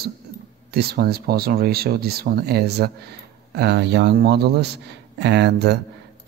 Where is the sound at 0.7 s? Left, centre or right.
Right.